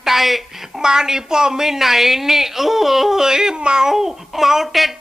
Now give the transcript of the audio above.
ใต้ บ้านอี่ป้อมีไหนนี่ เอ้ย เมา เมาแ